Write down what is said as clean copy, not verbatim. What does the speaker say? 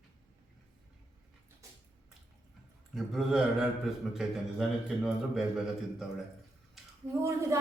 ಇಬ್ರದ್ದು ಎರಡೆರಡು ಪೀಸ್ ಮಿಕ್ಕೈತೆ. ನಿಧಾನಕ್ಕೆ ತಿನ್ನು ಅಂದ್ರು ಬೇಗ ಬೇಗ ತಿಂತವಳೆ. ಇವ್ರು.